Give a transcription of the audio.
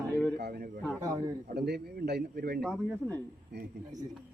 കാവനൂർ. അവിടെ എന്തെങ്കിലും ഉണ്ടായിരുന്ന പരിപാടി? പാമ്പ് കേസുണ്ടായി. ശരി.